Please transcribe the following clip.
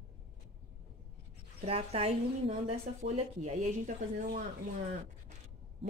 Pra tá iluminando essa folha aqui. Aí, a gente tá fazendo uma